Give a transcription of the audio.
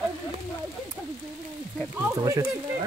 Okay, this is delicious.